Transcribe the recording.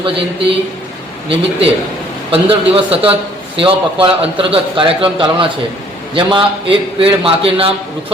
જયંતિ નિમિત્તે 15 દિવસ સતત સેવા પખવાડા અંતર્ગત કાર્યક્રમ ચાલવાના છે, જેમાં એક પેડ મા કે નામ વૃક્ષ.